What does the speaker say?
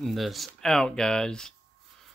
This out, guys.